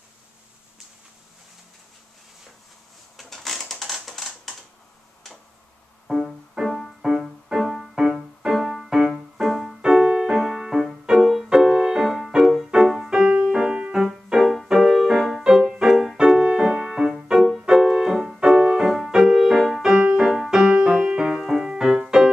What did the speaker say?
(no speech)